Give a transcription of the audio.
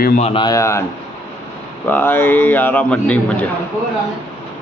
મહેમાન આયા ને ભાઈ આરામ જ નહીં મજા.